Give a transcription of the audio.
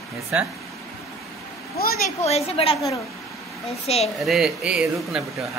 ऐसा? वो देखो, ऐसे बड़ा करो, ऐसे। अरे ए रुक ना बेटा।